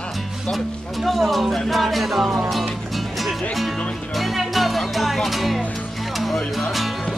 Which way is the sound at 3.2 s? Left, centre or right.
Centre.